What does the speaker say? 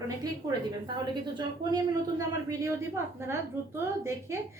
Click করে দিবেন, তাহলে কিন্তু যখনই আমি নতুন জামার ভিডিও দিব আপনারা দ্রুত দেখে।